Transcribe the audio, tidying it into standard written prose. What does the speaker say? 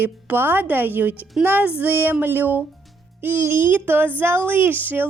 Падають на землю. Літо залишило.